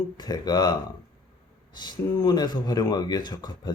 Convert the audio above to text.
형태가 신문에서 활용하기에 적합하지.